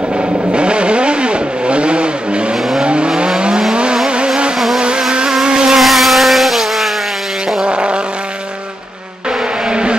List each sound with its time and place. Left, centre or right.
0.5 s vehicle: right
5.8 s vehicle: centre
7.6 s vehicle: right
9.7 s vehicle: right